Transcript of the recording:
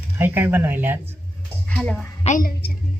आई काय बनवायले आज? हलवा. आईला विचार.